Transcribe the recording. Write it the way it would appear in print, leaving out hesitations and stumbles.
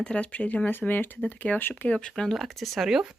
A teraz przejdziemy sobie jeszcze do takiego szybkiego przeglądu akcesoriów.